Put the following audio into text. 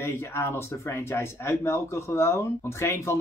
Beetje aan als de franchise uitmelken gewoon. Want geen van de